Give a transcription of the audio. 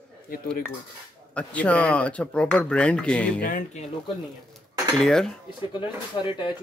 ये तोरे गोल्ड। अच्छा, प्रॉपर ब्रांड के हैं ये। ब्रांड के हैं, लोकल नहीं है। क्लियर। इसके कलर भी सारे अटैच।